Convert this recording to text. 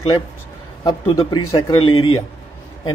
Clefts up to the presacral area. And